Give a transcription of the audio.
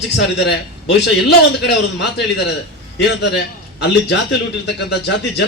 Sir ಇದ್ದಾರೆ. ಬಹುಶಃ ಎಲ್ಲ ಒಂದು ಕಡೆ ಅವರೊಂದು ಮಾತು ಹೇಳಿದ್ದಾರೆ, ಏನಂತಾರೆ, ಅಲ್ಲಿ ಜಾತಿಯಲ್ಲಿ ಹುಟ್ಟಿರ್ತಕ್ಕಂಥ ಜಾತಿ ಜನ.